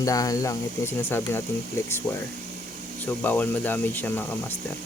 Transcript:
Dahan lang, ito yung sinasabi nating flex wire. So bawal madamage siya, mga kamaster.